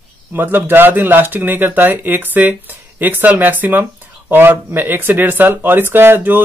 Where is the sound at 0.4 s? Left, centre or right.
Right.